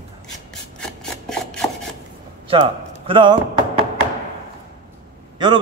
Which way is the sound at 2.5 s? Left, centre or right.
Centre.